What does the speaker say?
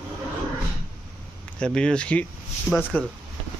अभी जो इसकी बस करो।